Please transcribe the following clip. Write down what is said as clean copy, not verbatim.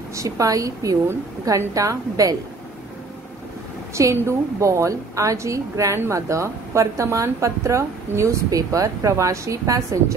शिपाई, प्यून, घंटा, बेल, चेंडू, बॉल, आजी, ग्रँडमदर, वर्तमानपत्र, न्यूजपेपर, प्रवाशी, पॅसेंजर.